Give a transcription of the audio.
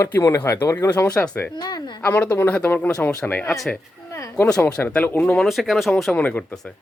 কি মনে হয়, তোমার কি কোনো সমস্যা আছে? না না। আমারও তো মনে হয় তোমার কোনো সমস্যা নাই। আছে? না। কোনো সমস্যা নেই। তাহলে অন্য মানুষে কেন সমস্যা মনে করতেছে?